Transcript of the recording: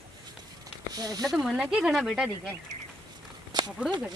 अठे तो मनक ही घणा बैठा दिखे। पकड़ो ही।